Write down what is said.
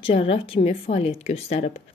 Cərrah kimi fəaliyyət göstərib.